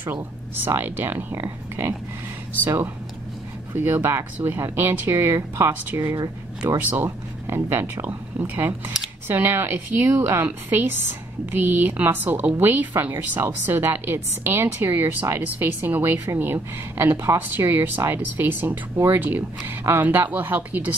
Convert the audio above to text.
Side down here, okay? So if we go back, so we have anterior, posterior, dorsal, and ventral, okay? So now if you face the muscle away from yourself so that its anterior side is facing away from you and the posterior side is facing toward you, that will help you